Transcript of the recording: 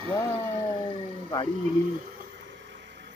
Wow, गाडी गेली.